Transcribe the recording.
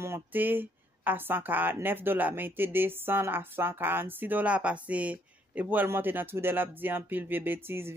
Monte a 149 dola, men te desann a 146 dola, pase depi w wè l monte nan Twitter l ap di anpil vye betiz.